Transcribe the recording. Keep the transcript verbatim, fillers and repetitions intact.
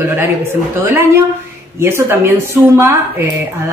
El horario que hacemos todo el año, y eso también suma eh, a